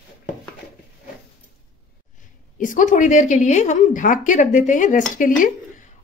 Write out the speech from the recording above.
इसको थोड़ी देर के लिए हम ढक के रख देते हैं रेस्ट के लिए।